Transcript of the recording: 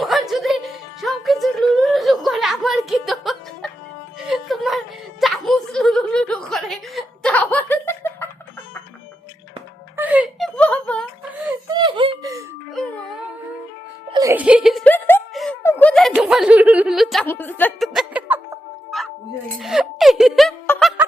তোমার যদি সবকিছু লুলু লুলু করে, আমার কি দোষ? তোমার চামচ লুলু লুলু করে তো আমার বাবা, কোথায় তোমার লুলু লুলু চামচটা একটু দেখাও।